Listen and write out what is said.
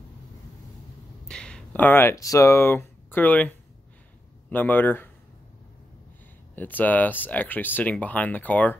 Alright, so clearly no motor. It's actually sitting behind the car.